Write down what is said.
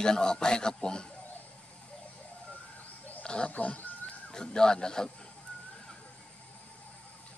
กันออกไปครับผม ครับผม สุดยอดนะครับ